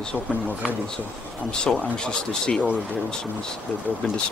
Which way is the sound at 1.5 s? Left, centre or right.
Centre.